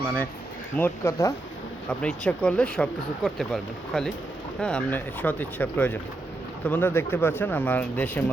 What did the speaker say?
মানে মোট কথা আপনি ইচ্ছা করলে সব কিছু করতে পারবেন, খালি হ্যাঁ আপনার সৎ ইচ্ছা প্রয়োজন। তো বন্ধুরা দেখতে পাচ্ছেন আমার দেশের।